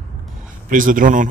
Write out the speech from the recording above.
Place the drone on